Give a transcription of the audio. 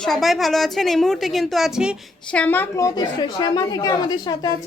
সবাই ভালো আছেন। এই মুহূর্তে কিন্তু আছি শ্যামা ক্লথ স্টোর। শ্যামা থেকে আমাদের সাথে আছে।